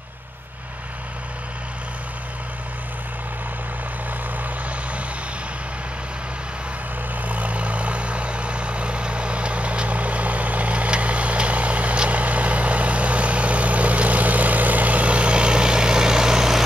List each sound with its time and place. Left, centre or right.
7.2 s vehicle: right; by 16.6 s centre